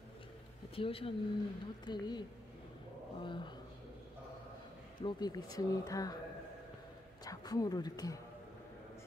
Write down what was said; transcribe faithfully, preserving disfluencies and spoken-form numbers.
디오션 호텔이 어, 로비 이 층이 다 작품으로 이렇게.